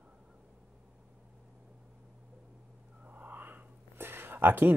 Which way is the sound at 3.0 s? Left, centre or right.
Right.